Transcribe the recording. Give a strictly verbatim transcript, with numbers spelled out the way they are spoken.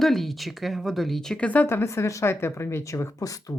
Водолійчики, водолійчики. Завтра не совершайте опрометчивых поступків.